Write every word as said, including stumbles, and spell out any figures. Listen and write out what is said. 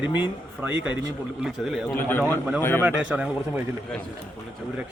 കരിമീൻ ഫ്രൈ, കരിമീൻ പൊള്ളി- പൊള്ളിച്ചത് അല്ലേ? അത് മനോ- മനോഹരമായ ടേസ്റ്റാണ്. ഞങ്ങൾ കുറച്ച് കഴിച്ചില്ലേ? ഒരു.